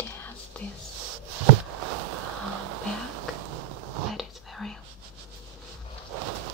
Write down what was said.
It has this bag that is very.